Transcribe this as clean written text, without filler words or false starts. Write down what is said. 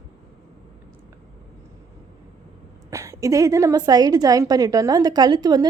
இதே இது நம்ம சைடு ஜாயின் பண்ணிட்டோம்னா அந்த கழுத்து வந்து